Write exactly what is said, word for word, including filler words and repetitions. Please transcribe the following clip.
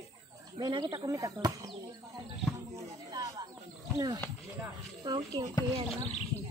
Bay, nakita ko mita ko. Na. Okay, okay, yan.